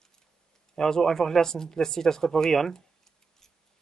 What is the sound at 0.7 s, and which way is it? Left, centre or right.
Speech, centre.